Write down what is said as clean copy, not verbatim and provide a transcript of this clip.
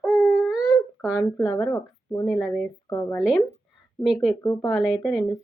Cornflour 1 spoon ఇలా వేసుకోవాలి. మీకు ఎక్కువ పాలు అయితే 2.